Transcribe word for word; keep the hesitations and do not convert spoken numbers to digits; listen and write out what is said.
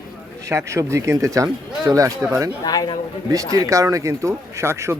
শাকসবজি কিনতে চান চলে আসতে পারেন। বৃষ্টির কারণে কিন্তু শাকসবজি।